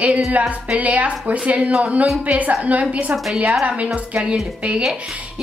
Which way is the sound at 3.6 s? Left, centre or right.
Right.